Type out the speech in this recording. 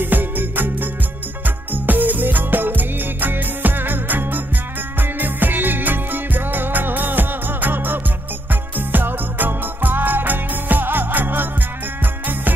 Hey, Mr. Wicked Man, will you please give up? Stop from fighting us.